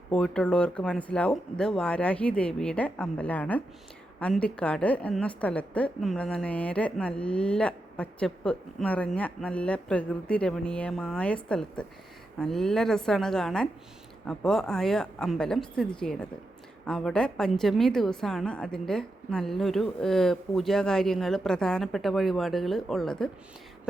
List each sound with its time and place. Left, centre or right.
0.1 s a woman's voice: centre